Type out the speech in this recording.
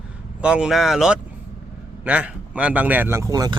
กล้องหน้ารถ นะม่านบังแดดหลังคงหลังคา